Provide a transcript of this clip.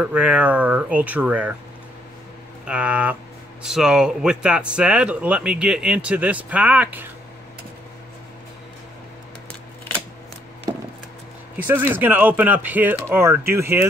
Rare or ultra rare. So with that said, let me get into this pack. He says he's going to open up his, or do his.